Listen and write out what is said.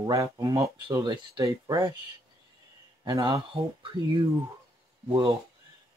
Wrap them up so they stay fresh. And I hope you will.